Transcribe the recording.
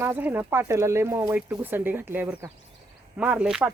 आज आहे ना पाटाला लय वाईट घुसंडी घातली आहे बरं का, मारलंय पाट.